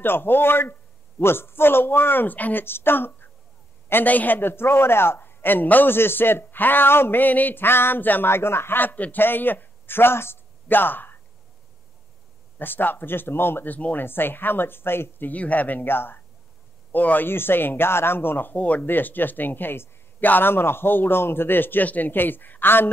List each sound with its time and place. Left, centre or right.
0.0 s a man's voice: left
2.6 s a man's voice: left
3.9 s a man's voice: left
8.3 s a man's voice: left
12.5 s a man's voice: left
16.9 s speech: left
17.3 s a man's voice: left
18.6 s speech: left
18.9 s a man's voice: left